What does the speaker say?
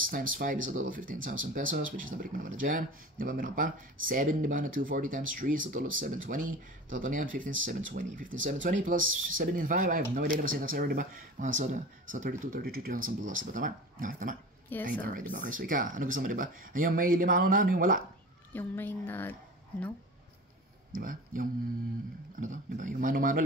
Times 5 is a total of 15,000 pesos, which is nabalik mo naman na dyan. Diba, meron pang 7, diba, na 240 times 3 is a total of 720. Total yan, 15,720. 15,720 plus 17,500, I have no idea, diba, syntax error, diba? Mga sa 32, 33,000 plus, diba? Tama? Okay, tama. Yes, Ayun, alright, diba? Okay, so ikaw, ano gusto mo, diba? Ayun, may lima ano na, ano yung wala? Yung may na, no? Diba? Yung, ano to? Diba? Yung mano-mano.